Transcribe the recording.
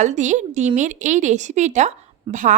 দিয়ে ডিমের এই রেসিপিটা ভাত।